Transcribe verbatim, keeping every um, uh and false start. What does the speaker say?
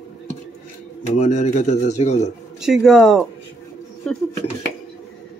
ママのやり方と違うだろ。違う。